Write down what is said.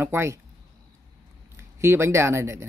Nó quay. Khi bánh đà này.